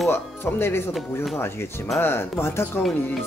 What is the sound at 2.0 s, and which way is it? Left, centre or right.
Speech, left.